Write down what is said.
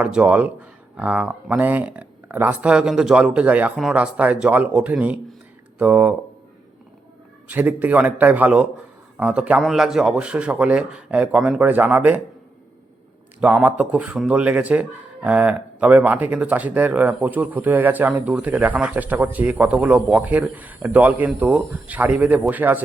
জল মানে রাস্তায়ও কিন্তু জল উঠে যায়, এখনও রাস্তায় জল ওঠেনি, তো সেদিক থেকে অনেকটাই ভালো। তো কেমন লাগছে অবশ্যই সকলে কমেন্ট করে জানাবে। তো আমার তো খুব সুন্দর লেগেছে। তবে মাঠে কিন্তু চাষিদের প্রচুর ক্ষতি হয়ে গেছে। আমি দূর থেকে দেখানোর চেষ্টা করছি, কতগুলো বকের দল কিন্তু সারি বেঁধে বসে আছে।